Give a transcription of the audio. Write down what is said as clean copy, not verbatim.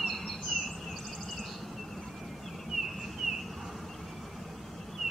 (no speech)